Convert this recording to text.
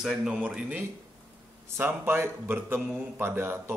Saya nomor ini sampai bertemu pada.